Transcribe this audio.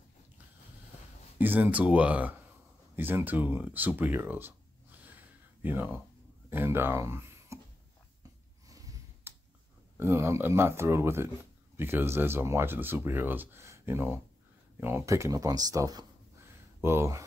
He's into superheroes, you know, and I'm not thrilled with it because as I'm watching the superheroes, you know, I'm picking up on stuff. Well,